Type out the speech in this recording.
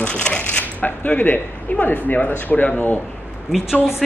ましょうか。はい、というわけで今ですね、私これ未調整。